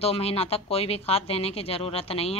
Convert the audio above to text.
2 महीना तक कोई भी खाद देने की ज़रूरत नहीं है।